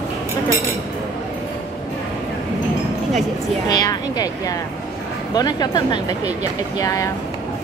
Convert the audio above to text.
应该是会食。嘿啊，应该会食啦。无咱小烫烫就是会食啊。